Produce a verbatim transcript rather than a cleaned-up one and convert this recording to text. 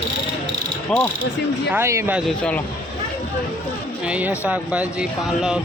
હો, હા, એ બાજુ ચલો. અહીંયા શાકભાજી, પાલક.